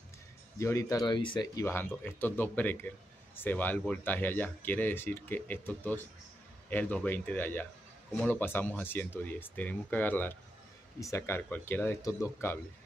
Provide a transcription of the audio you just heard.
Yo ahorita revisé y bajando estos dos breakers se va el voltaje allá. Quiere decir que estos dos es el 220 de allá. ¿Cómo lo pasamos a 110? Tenemos que agarrar y sacar cualquiera de estos dos cables.